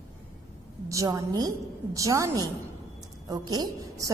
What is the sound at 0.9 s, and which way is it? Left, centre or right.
A woman's voice, centre.